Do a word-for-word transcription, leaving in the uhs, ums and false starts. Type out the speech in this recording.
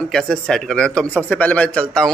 कैसे सेट कर रहे हैं। तो सबसे पहले मैं चलता हूँ।